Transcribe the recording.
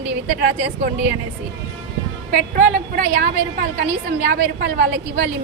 Withdraw చేసుకోండి అనేసి. పెట్రోల్కి కూడా 50 రూపాయలు, కనీసం 50 రూపాయలు వాళ్ళకి ఇవ్వాలి.